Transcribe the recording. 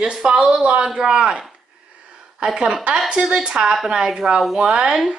Just follow along drawing. I come up to the top and I draw one